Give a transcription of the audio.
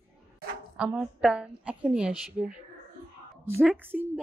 আমার টার্ন এখনই আসবে। ভ্যাকসিন।